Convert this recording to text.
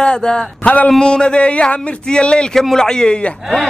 Hadal muunadeeyaha mirtiya leylka mulacyeeya.